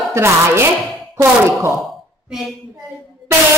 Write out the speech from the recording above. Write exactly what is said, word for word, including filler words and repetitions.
Traje koliko? Pet.